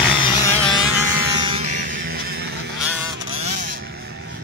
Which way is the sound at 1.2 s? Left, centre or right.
Centre.